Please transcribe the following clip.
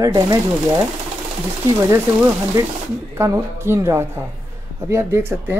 Damage हो गया है, जिसकी वजह से वो 100 का नोट गिन रहा था। अभी आप देख सकते हैं।